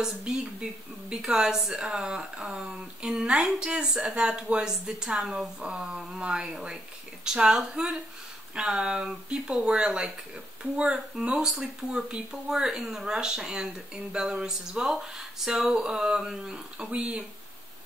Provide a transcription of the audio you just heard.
Was big because in 90s, that was the time of my like childhood. People were like poor, mostly poor people were in Russia and in Belarus as well. So we